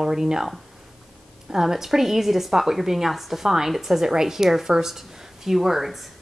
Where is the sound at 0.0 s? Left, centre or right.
Centre.